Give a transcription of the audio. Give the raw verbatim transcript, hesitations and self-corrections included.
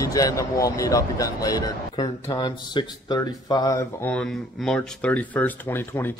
D J, and then we'll all meet up again later. Current time, six thirty-five on March thirty-first, twenty twenty-two.